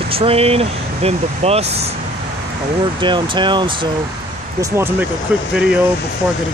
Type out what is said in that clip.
The train, then the bus. I work downtown, so just want to make a quick video before I get a